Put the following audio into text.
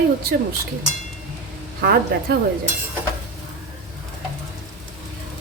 হচ্ছে মুশকিল, হাত ব্যথা হয়ে যায়।